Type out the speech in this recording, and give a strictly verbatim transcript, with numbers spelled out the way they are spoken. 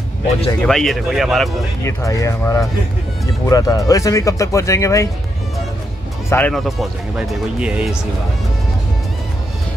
पहुंच जाएंगे भाई। ये देखो ये हमारा ये था, ये हमारा ये पूरा था। ओए समीर कब तक पहुंच जाएंगे भाई? साढ़े नौ तक पहुंच जाएंगे भाई। देखो ये है इसी बात।